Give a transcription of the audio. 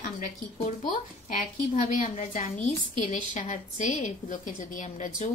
আমরা কি করব, একইভাবে আমরা জানি স্কেলের সাহায্যে এগুলোকে যদি আমরা যোগ